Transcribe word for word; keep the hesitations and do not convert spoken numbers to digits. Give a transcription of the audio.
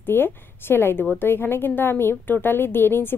দিয়ে সেলাই দেবো। তো এখানে কিন্তু আমি টোটালি দেড় ইঞ্চি।